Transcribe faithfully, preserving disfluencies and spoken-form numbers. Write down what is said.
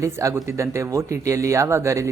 Release ಆಗುತ್ತಿದ್ದಂತೆ O T ಟಿಯಲ್ಲಿ ಯಾವಾಗ release.